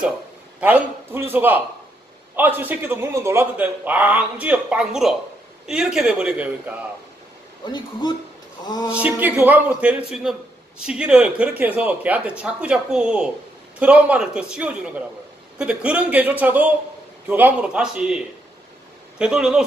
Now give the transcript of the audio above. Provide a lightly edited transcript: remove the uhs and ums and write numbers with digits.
다른 훈련소가 아, 저 새끼도 물면 놀라던데 왕 움직여 빡 물어. 이렇게 돼버린 거예요. 그러니까. 아니 그거 아... 쉽게 교감으로 될 수 있는 시기를 그렇게 해서 걔한테 자꾸 자꾸 트라우마를 더 씌워주는 거라고요. 근데 그런 개조차도 교감으로 다시 되돌려 놓을.